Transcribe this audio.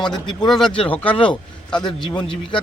আমাদের ত্রিপুরা রাজ্যের হকাররাও তাদের জীবন জীবিকা।